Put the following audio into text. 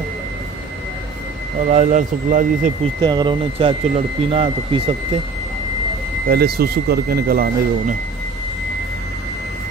और राजलाल शुक्ला जी से पूछते हैं अगर उन्हें चाय चुल्लड़ पीना है तो पी सकते, पहले सुसु करके निकल आने दो उन्हें।